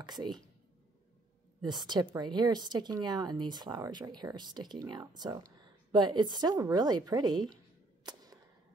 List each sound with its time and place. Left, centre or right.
0.0 s speech: centre
1.6 s a woman's voice: centre
8.0 s a sound: centre